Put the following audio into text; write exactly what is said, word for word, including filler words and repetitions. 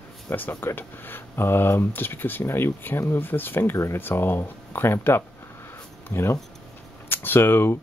That's not good. Um, just because, you know, you can't move this finger and it's all cramped up, you know? So.